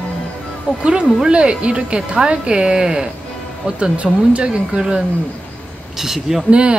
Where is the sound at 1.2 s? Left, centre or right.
Right.